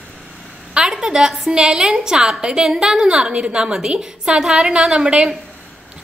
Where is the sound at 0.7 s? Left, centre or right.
Centre.